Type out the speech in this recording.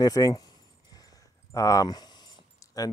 Sniffing. And